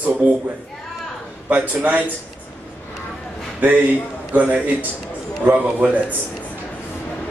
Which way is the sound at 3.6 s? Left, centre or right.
Right.